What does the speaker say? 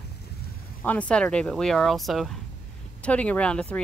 On a Saturday, but we are also toting around a 3.